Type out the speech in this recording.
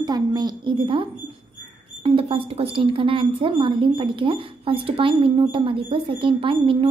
தன்மை. இதுதான் இந்த ஃபஸ்ட் கொஸ்டினுக்கான ஆன்சர். மறுபடியும் படிக்கிறேன். ஃபஸ்ட் பாயிண்ட் மின்னூட்ட மதிப்பு, செகண்ட் பாயிண்ட்.